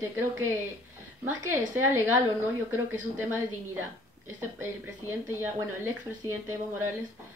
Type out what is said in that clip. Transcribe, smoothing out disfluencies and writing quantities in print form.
Creo que más que sea legal o no, yo creo que es un tema de dignidad. El presidente ya, bueno, el expresidente Evo Morales.